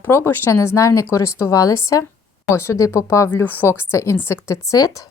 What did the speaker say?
Пробу ще не знаю, не користувалися. О, сюди попав Люфокс, це інсектицид.